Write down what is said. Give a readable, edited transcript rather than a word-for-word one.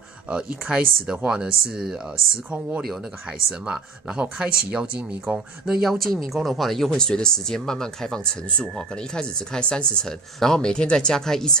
一开始的话呢是时空涡流那个海神嘛，然后开启妖精迷宫。那妖精迷宫的话呢，又会随着时间慢慢开放层数哈，可能一开始只开30层，然后每天再加开一层。